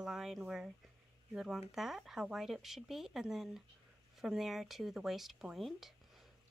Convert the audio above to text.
Line where you would want that, how wide it should be, and then from there to the waist point.